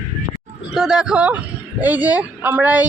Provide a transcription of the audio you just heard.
তো দেখো, এই যে আমরা এই।